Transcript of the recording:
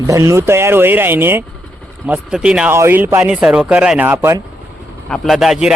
धन्नू तयार होई राहिने मस्त ती ना ऑइल पाणी सर्व कराय ना आपण आपला दाजी.